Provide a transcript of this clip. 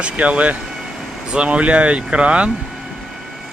Але замовляють кран.